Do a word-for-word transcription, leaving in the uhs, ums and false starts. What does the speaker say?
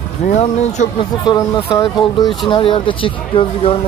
Dünyanın en çok nüfus oranına sahip olduğu için her yerde çekik gözlü görme.